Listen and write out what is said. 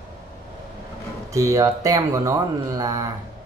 Thì tem của nó là.